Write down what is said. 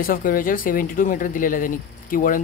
Of curvature 72 meter दिलेलं आहे त्यांनी की वळण.